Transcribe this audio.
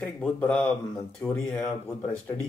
एक बहुत बड़ा थ्योरी है और बहुत बड़ा स्टडी।